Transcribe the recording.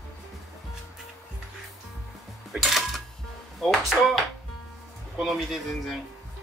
はい、大きさはお好みで全然。